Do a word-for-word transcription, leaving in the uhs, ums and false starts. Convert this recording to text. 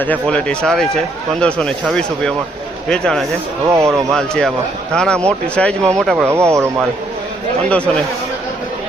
છે. ક્વોલિટી સારી છે. પંદરસો ને છવ્વીસ રૂપિયામાં વેચાણા છે. હવાવાળો માલ છે. આમાં ધાણા મોટી સાઇઝમાં મોટા, પણ હવાવાળો માલ પંદરસો ને.